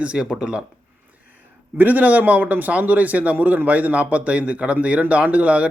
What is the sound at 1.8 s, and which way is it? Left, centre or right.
A man's voice, right.